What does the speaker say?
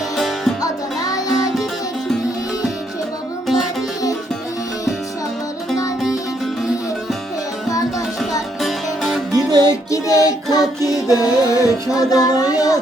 Adana'ya gidek mi? Kebabından yiyek mi? Şalvarından yiyek mi? Hey kardeş kalk gidek. Gidek gidek kalk gidek Adana'ya.